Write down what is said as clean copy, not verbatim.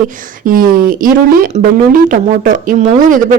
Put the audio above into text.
ಈ ಈರುಳ್ಳಿ, ಬೆಳ್ಳುಳ್ಳಿ, ಟೊಮೊಟೊ ಈ ಮೂರು ಇದ್ಬಿಟ್ಟು.